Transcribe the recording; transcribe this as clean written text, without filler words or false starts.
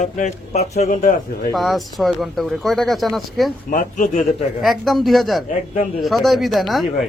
আপনার 5-6 ঘন্টা আছে ভাই। 5-6 ঘন্টা উড়ে। কয় টাকা চান আজকে? মাত্র 2000 টাকা। একদম 2000? একদম 2000। সদাই বিদায় না? জি ভাই।